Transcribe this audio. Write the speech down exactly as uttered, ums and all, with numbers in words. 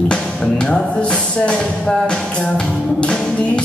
Another setback, I fucking.